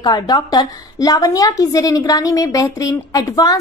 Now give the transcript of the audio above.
Doctor Lavanya की जेर निगरानी में बेहतरीन एडवांस।